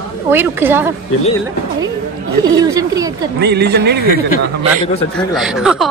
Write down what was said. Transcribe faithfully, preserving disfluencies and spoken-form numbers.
वही रुक जा। ये ले ये ले। अरे इल्यूजन क्रिएट करना। नहीं, इल्यूजन नहीं क्रिएट करना, मैं तेरे को सच में खिलाता हूँ।